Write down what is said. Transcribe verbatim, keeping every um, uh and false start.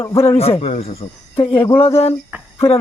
ফেরে রয়েছে। তো এগুলো যেন ফেরে।